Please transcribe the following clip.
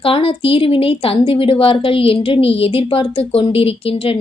தீர்வினை தந்து விடுவார்கள் என்று நீ எதிர்பார்த்து கொண்டிருக்கின்ற.